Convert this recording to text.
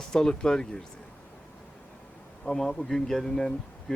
Hastalıklar girdi. Ama bugün gelinen